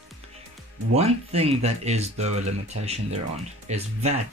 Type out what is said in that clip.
One thing that is though a limitation thereon is that